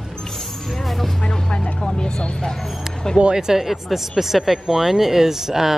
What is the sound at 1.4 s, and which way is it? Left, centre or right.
Vehicle, left.